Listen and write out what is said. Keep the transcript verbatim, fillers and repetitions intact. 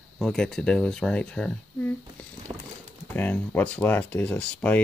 We'll get to those, right, her? Mm. Then what's left is a spider.